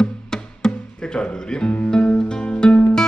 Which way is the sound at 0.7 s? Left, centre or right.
Left.